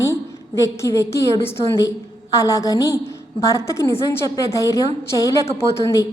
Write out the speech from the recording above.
వెక్కి వెక్కి ఏడుస్తుంది. అలాగని భర్తకి నిజం చెప్పే ధైర్యం చేయలేకపోతుంది.